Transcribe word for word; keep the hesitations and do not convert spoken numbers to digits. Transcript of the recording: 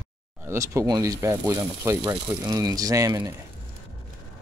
All right, let's put one of these bad boys on the plate right quick and examine it.